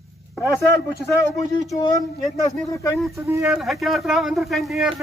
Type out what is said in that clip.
فیصل، بہٕ چھُسے ابوٗجی چون ییٚتنَس نیٚبرٕ کَنی، ژٕ نیر، ہتھیار ترٛاو أنٛدرٕ کَنہِ، نیر۔